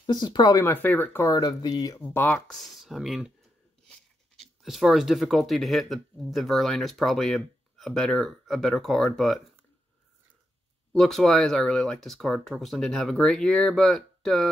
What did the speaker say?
This is probably my favorite card of the box. I mean, as far as difficulty to hit, the Verlander is probably a better card, but looks-wise, I really like this card. Torkelson didn't have a great year, but